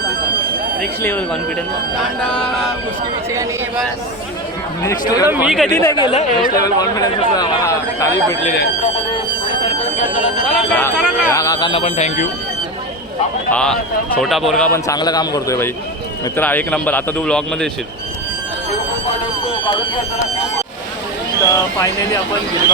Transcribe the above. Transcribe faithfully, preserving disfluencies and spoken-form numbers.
Next level confidence. Next मी कधी नाही गेलं. Next level confidence मला तारीफ भेटलेली आहे. या या काकांना पण thank you. हा छोटा पोरगा पण चांगलं काम करतोय भाई. मित्र, एक नंबर. आता तू ब्लॉगमध्ये येशील. फायनली आपण.